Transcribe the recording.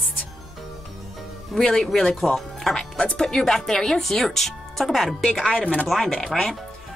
Really, really cool. All right, let's put you back there. You're huge. Talk about a big item in a blind bag, right?